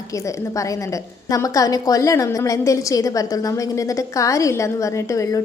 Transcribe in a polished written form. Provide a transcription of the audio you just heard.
എന്ന് പറയുന്നുണ്ട്. നമുക്ക് അവനെ കൊല്ലണം, നമ്മൾ എന്തെങ്കിലും ചെയ്തേ പറ്റത്തുള്ളൂ, നമ്മളിങ്ങനെ ഇരുന്നിട്ട് കാര്യമില്ല എന്ന് പറഞ്ഞിട്ട് വെള്ളോട്ട്.